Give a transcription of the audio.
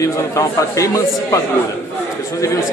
Devemos adotar uma prática emancipadora. As pessoas deveriam ser